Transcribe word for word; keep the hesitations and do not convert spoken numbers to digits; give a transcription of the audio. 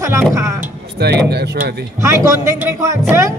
Salam kha. Hai gondeng ko acheng.